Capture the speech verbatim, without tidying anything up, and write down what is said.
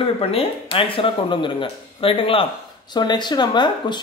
பண்ணி ஆன்சராக கொண்டு வந்துருங்க. ரைட்டுங்களா? ஸோ நெக்ஸ்ட் நம்ம கொஸ்டின்.